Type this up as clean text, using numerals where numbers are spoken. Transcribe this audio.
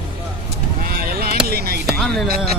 எல்லாம் ஆன்லைன் ஆகிட்டாங்க. ஆன்லைனில்.